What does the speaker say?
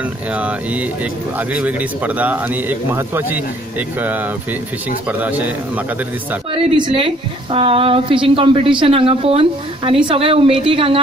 ही एक आगळी वेगळी स्पर्धा आनी एक म्हत्वाची एक फिशींग स्पर्धा अशें म्हाका तरी दिसता. बरें दिसलें फिशींग कॉम्पिटिशन हांगा पळोवन आनी सगळे उमेदीक हांगा.